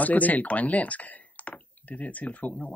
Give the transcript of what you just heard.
Også kunne tale grønlandsk. Det der telefonnummer.